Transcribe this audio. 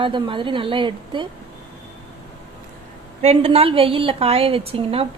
மாதிரி நல்லா எடுத்து 2 நாள் வெயிலில் காய வச்சிங்கன்னா.